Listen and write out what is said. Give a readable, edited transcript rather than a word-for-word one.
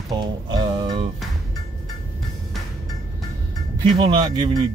Of people not giving you